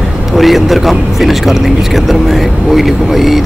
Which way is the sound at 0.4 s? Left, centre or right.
Centre.